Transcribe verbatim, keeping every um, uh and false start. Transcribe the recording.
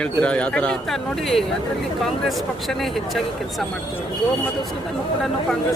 ಹೇಳ್ತೀರಾ ಯಾವ ಥರ? ಖಂಡಿತ ನೋಡಿ, ಅದರಲ್ಲಿ ಕಾಂಗ್ರೆಸ್ ಪಕ್ಷನೇ ಹೆಚ್ಚಾಗಿ ಕೆಲಸ ಮಾಡ್ತಾರೆ. ಗೋ ಮಧುಸೂದನ್ ಕೂಡ ಕಾಂಗ್ರೆಸ್.